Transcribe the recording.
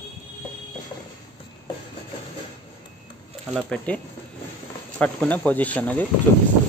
అలా పెట్టి పట్టుకునే పొజిషన్ అది చూపిస్తుంది.